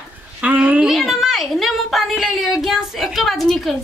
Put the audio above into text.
लिए ना माई, नेमू पानी ले लियो, गैस एक बाद निकल।